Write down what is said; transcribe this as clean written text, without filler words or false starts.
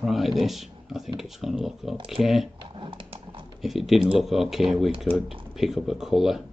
Try this. I think it's going to look okay. If it didn't look okay, we could pick up a colour.